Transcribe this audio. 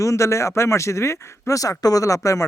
ಜೂನ್ದಲ್ಲೇ apply ಮಾಡಿಸಿದ್ವಿ, plus ಅಕ್ಟೋಬರ್ದಲ್ಲಿ apply.